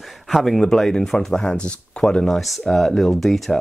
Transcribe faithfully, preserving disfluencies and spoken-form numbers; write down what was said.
Having the blade in front of the hands is quite a nice uh, little detail.